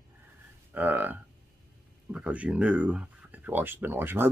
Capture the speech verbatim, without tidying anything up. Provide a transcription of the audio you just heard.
Uh, because you knew, if you've watched, been watching my